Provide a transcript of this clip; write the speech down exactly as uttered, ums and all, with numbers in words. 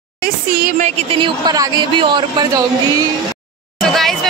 सी मैं कितनी ऊपर आ गई, अभी और ऊपर जाऊंगी। तो गाइस।